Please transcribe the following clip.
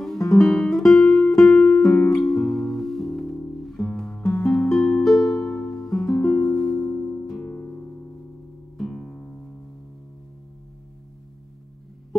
(no speech)